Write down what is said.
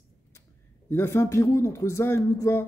Il a fait un piroud entre Za et Nukva.